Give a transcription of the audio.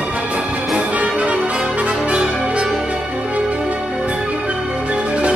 (no speech)